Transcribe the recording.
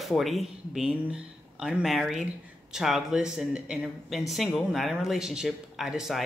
40, being unmarried, childless, and single, not in a relationship, I decided.